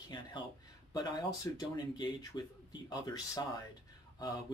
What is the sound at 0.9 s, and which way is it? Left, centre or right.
Speech, centre.